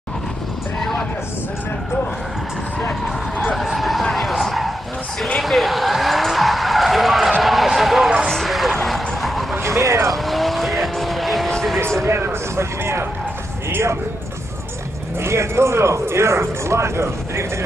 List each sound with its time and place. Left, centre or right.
3.6 s vehicle: centre
7.4 s a sound: centre
8.3 s vehicle: centre
9.6 s vehicle: right
10.1 s vehicle: centre
12.0 s a sound: right
13.7 s speech: right
15.1 s speech: right